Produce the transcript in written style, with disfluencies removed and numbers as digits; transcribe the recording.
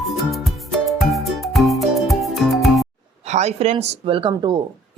Hi friends, welcome to.